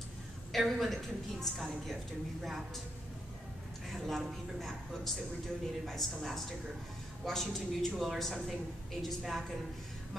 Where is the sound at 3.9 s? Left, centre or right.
Centre.